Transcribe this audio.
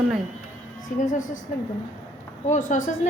নাই, chicken sausages লাগবে না। ও সসেস।